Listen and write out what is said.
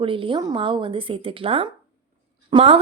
குழிலையும் மாவு வந்து சேர்த்துக்கலாம். மாவு.